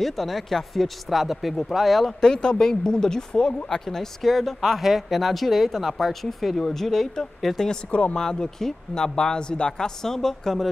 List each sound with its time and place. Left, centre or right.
0.0 s speech: centre
2.2 s speech: centre
7.9 s speech: left
8.2 s speech: centre